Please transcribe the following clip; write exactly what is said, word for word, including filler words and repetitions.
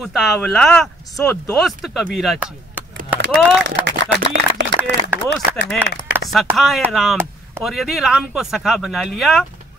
उतावला सो दोस्त कबीरा चीन। तो कबीर जी के दोस्त हैं, सखा है राम, और यदि राम को सखा बना लिया।